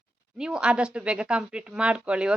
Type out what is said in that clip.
ನೀವು ಆದಷ್ಟು ಬೇಗ ಕಂಪ್ಲೀಟ್ ಮಾಡ್ಕೊಳ್ಳಿ.